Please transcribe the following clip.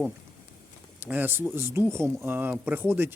З духом приходить.